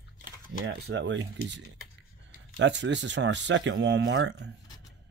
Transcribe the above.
Yeah, so that way, this is from our second Walmart.